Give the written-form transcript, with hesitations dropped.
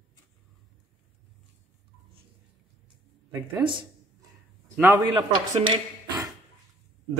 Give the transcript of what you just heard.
Like this. Now we'll approximate the